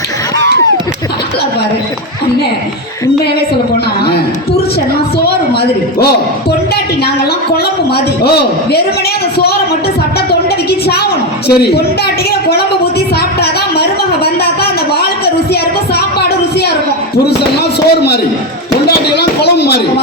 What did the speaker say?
ஆளை பாரு அண்ணே, உண்மையாவே சொல்ல போனா புருஷன்னா சோறு மாதிரி, பொண்டாட்டி நாங்கெல்லாம் குழம்பு மாதிரி. வெறுமனே அந்த சோறை மட்டும் சாப்பிட்டா தொண்டை விக்கி சாவணும். சரி. பொண்டாட்டிக்கிற குழம்பு ஊத்தி சாப்பிட்டாதான், மருமக வந்தாதான் அந்த வாழ்க்கை ருசியா இருக்கும், சாப்பாடு ருசியா இருக்கும். புருஷன்னா சோறு மாதிரி, பொண்டாட்டி எல்லாம் குழம்பு மாதிரி.